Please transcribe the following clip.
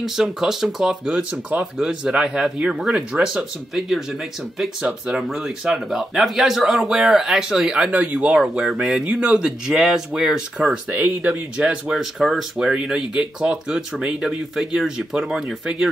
Some custom cloth goods, some cloth goods that I have here, and we're going to dress up some figures and make some fix-ups that I'm really excited about. Now, if you guys are unaware, actually, I know you are aware, man. You know the Jazwares curse, the AEW Jazwares curse, where, you know, you get cloth goods from AEW figures, you put them on your figures,